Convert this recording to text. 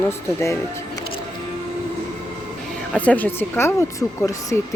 99. А це вже цікаво, цукор ситий.